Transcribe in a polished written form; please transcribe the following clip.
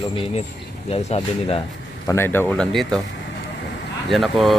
Uminit. Dahil sabi nila, panay daw ulan dito. Diyan ako.